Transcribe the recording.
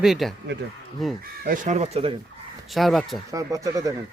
এটা। এটা। এই ষাঁড় বাচ্চা দেখেন। ষাঁড় বাচ্চা। ষাঁড় বাচ্চাটা দেখেন।